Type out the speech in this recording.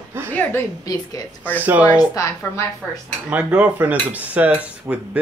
We are doing biscuits for the first time, for my first time. My girlfriend is obsessed with